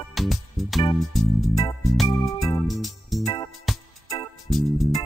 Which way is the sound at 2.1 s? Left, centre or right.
Left.